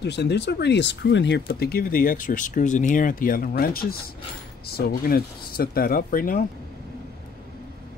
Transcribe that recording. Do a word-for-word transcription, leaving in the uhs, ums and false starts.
And there's already a screw in here, but they give you the extra screws in here at the Allen wrenches. So we're gonna set that up right now.